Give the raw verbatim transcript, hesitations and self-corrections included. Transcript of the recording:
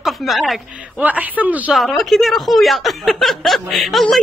وقف معاك وأحسن نجار، وكي داير أخويا؟ الله.